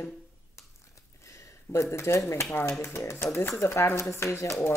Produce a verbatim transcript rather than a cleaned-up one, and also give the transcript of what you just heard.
But the Judgment card is here. So this is a final decision or